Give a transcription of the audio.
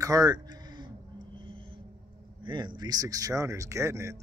Cart. Man, V6 Challenger's getting it.